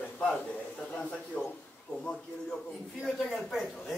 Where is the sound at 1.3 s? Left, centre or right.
Centre.